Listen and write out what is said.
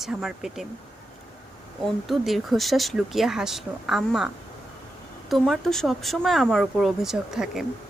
আমার পেটে। অন্তু দীর্ঘশ্বাস লুকিয়ে হাসল, আম্মা, তোমার তো সবসময় আমার ওপর অভিযোগ থাকে।